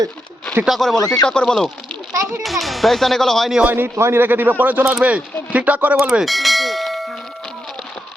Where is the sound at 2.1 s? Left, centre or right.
Right.